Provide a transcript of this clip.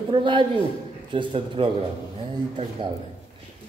Prowadził przez ten program, nie? I tak dalej.